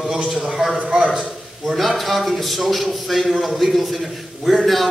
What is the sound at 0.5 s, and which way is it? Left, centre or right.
A man's voice, centre.